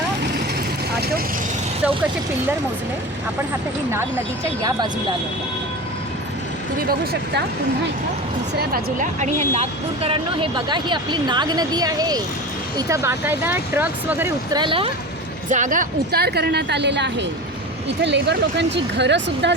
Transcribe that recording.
Ashok चौकाचे pillar मोजले आपण. आता ही नाग नदीच्या या बाजूला आलो. तुम्ही बघू शकता पुन्हा इथं दुसऱ्या बाजूला. आणि हे नागपूरकरांनो, हे बघा, ही आपली नाग नदी आहे. इथं बाकायदा ट्रक्स वगैरे उतरायला जागा उतार करण्यात आलेला आहे. इथं लेबर लोकांची घरंसुद्धा.